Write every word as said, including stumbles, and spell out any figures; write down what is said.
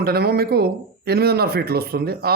మీకు ఎనిమిదిన్నర ఫీట్లు వస్తుంది.